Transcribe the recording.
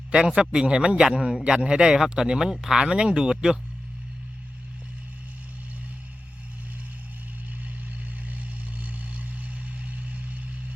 แต่งสปริงให้มันยันยันให้ได้ครับ ตอนนี้มันผานมันยังดูดอยู่